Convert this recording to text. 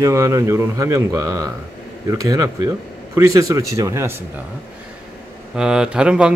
운영하는 이런 화면과 이렇게 해놨고요. 프리셋으로 지정을 해놨습니다. 다른 방.